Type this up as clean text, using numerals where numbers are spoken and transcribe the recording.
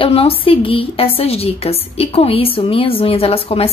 Eu não segui essas dicas e com isso minhas unhas elas começaram